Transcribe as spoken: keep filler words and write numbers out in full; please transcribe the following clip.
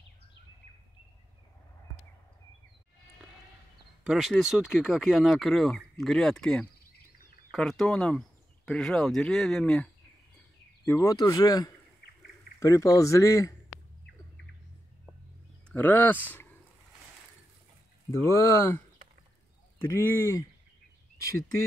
Прошли сутки, как я накрыл грядки картоном, прижал деревьями. И вот уже приползли. Раз, два, три, четыре.